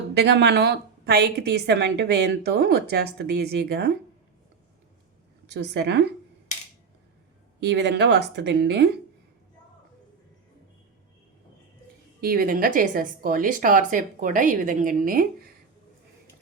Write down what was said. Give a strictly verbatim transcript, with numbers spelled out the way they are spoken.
కొద్దిగా మనం పైకి తీసామంటే వేంతో వచ్చేస్తుంది ఈజీగా. చూసారా, ఈ విధంగా వస్తుందండి. ఈ విధంగా చేసేసుకోవాలి. స్టార్ షేప్ కూడా ఈ విధంగా అండి.